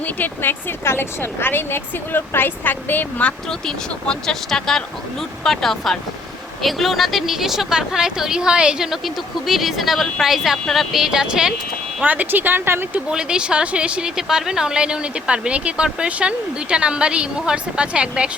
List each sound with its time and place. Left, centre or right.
0.0 s a woman's voice: left; by 11.5 s centre
11.9 s speech: centre
13.1 s a woman's voice: centre